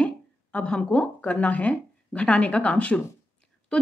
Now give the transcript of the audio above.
अब हमको करना है घटाने का काम शुरू। तो।